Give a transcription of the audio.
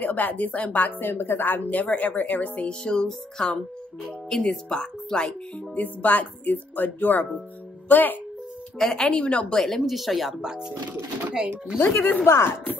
About this unboxing because I've never ever ever seen shoes come in this box. Like, this box is adorable, but I ain't even know, but let me just show y'all the box real quick, okay? Look at this box.